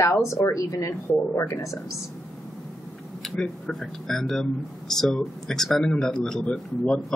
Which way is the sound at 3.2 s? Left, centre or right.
Centre.